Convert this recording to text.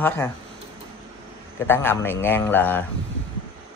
Hết ha. Cái tán âm này ngang là.